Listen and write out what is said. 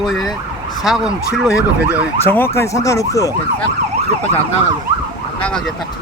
407로 해도 되죠. 정확하게 상관없어요. 예, 딱 그것까지 안 나가게 딱.